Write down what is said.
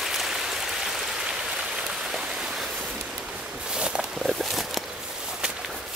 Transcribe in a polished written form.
But